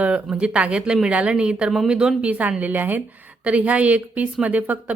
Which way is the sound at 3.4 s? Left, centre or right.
Right.